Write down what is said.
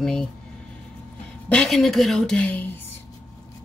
Me back in the good old days.